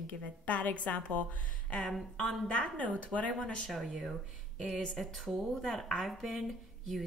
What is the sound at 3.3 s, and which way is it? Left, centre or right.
Speech, left.